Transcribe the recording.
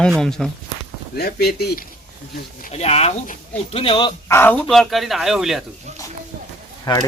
શું નામ છે? લે પેટી. એટલે આ હું ઉઠું ને હવે આ હું ડોળ કરીને આવ્યો હુલ્યા તું.